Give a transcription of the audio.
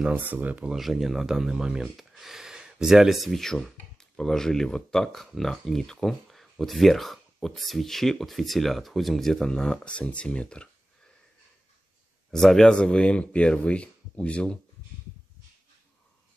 Финансовое положение на данный момент. Взяли свечу, положили вот так на нитку, вот вверх от свечи, от фитиля отходим где-то на сантиметр. Завязываем первый узел.